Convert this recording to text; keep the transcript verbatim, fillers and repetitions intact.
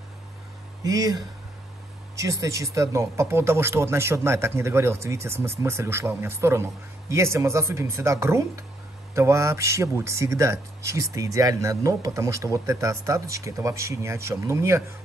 И чистое-чистое дно. По поводу того, что вот насчет дна, я так не договорился, видите, смысл, мысль ушла у меня в сторону. Если мы засыпем сюда грунт, то вообще будет всегда чистое идеальное дно, потому что вот это остаточки, это вообще ни о чем. Но мне